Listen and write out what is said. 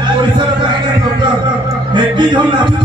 ଓଡ଼ିଶାର କାହିଁକି ଦରକାର? ଏକି ଜଣ ନାଚୁଛ।